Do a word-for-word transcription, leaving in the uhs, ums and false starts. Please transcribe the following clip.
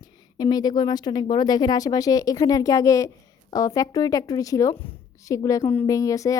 এমনিতে কই মাছটা অনেক বড়। দেখেন আশেপাশে এখানে আর কি আগে ফ্যাক্টরি ট্যাক্টরি ছিল, সেগুলো এখন ভেঙে গেছে।